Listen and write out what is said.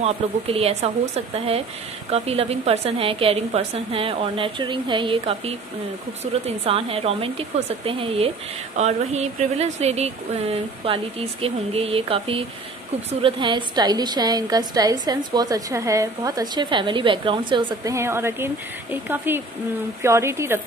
आप लोगों के लिए ऐसा हो सकता है। काफ़ी लविंग पर्सन है, केयरिंग पर्सन है और नर्चरिंग है। ये काफ़ी खूबसूरत इंसान है, रोमांटिक हो सकते हैं ये। और वहीं privilege lady qualities के होंगे ये। काफ़ी खूबसूरत हैं, स्टाइलिश हैं, इनका स्टाइल सेंस बहुत अच्छा है, बहुत अच्छे फैमिली बैकग्राउंड से हो सकते हैं। और अगेन एक काफ़ी प्योरिटी रखते।